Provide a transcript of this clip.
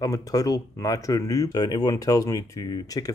I'm a total nitro noob, so when everyone tells me to check a